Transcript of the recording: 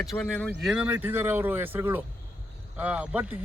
H1N1 ಏನೇನೋ ಇಟ್ಟಿದ್ದಾರೆ ಅವರು ಹೆಸರುಗಳು. ಬಟ್.